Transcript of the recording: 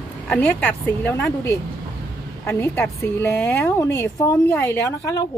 อันนี้กัดสีแล้วนะดูดิ อันนี้กัดสีแล้วนี่ฟอร์มใหญ่แล้วนะคะแล้ว